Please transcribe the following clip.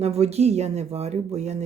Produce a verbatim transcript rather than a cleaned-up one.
На воді я не варю, бо я не